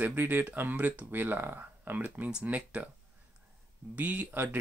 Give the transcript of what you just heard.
Every day at Amrit Vela. Amrit means nectar. Be a